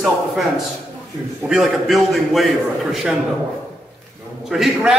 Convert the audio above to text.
Self-defense will be like a building wave or a crescendo. So he grabs.